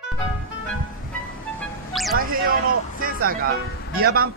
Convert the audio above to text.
開閉用のセンサーがリアバン。